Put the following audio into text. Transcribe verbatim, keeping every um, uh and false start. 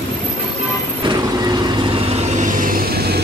(no speech)